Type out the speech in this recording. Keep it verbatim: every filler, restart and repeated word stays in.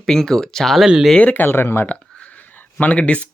Pink చాలా లేర్ colour అనమాట. మనకి డిస్.